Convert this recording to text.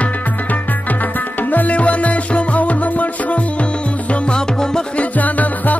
نه لیونی شوم او نه مړ شوم، زما په مخ جانان.